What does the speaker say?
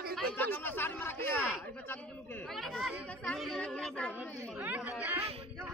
बच्चा के अपना साइड में रखिए, ई बच्चा के दुनू के।